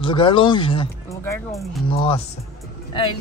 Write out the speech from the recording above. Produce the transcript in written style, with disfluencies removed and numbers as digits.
Lugar longe, né? Lugar longe. Nossa. É, ele